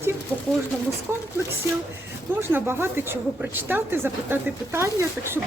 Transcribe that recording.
По кожному з комплексів можна багато чого прочитати, запитати питання. Так що.